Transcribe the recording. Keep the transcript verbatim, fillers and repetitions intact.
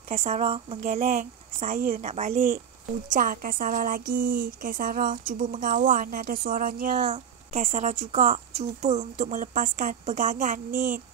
Kaisara menggeleng. Saya nak balik, ujar Kaisara lagi. Kaisara cuba mengawal nada suaranya. Kaisara juga cuba untuk melepaskan pegangan Nin.